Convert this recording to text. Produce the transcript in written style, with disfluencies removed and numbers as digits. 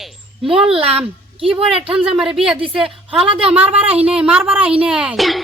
মরলাম কি বলে ঠান জামারে বিয়া দিছে, হলা দে মারবার আহি নাই, মারবার আহি নাই।